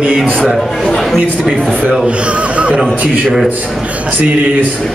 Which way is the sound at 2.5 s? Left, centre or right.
Right.